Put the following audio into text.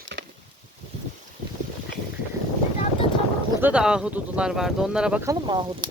Burada da ahududular vardı. Onlara bakalım mı ahududu?